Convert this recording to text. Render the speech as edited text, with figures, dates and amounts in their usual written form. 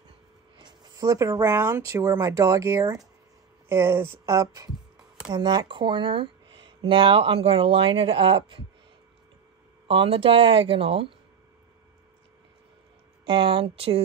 Flip it around to where my dog ear is up in that corner. Now I'm going to line it up on the diagonal and to